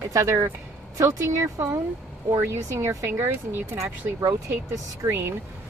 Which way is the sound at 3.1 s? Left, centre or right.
Right.